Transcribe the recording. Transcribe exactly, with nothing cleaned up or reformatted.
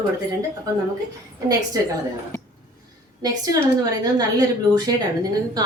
കൊടുത്തിട്ടുണ്ട്. അപ്പം നമുക്ക് നെക്സ്റ്റ് കളർ കാണാം. നെക്സ്റ്റ് കളർ എന്ന് പറയുന്നത് നല്ലൊരു ബ്ലൂ ഷെയ്ഡാണ്. നിങ്ങൾക്ക്.